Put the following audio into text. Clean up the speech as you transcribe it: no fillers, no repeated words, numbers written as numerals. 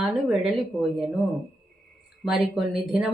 వెడలిపోయెను. మరికొన్ని దినములు.